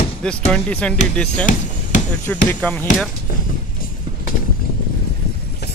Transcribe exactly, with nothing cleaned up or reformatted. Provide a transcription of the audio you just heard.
This twenty centimeter distance, it should become here.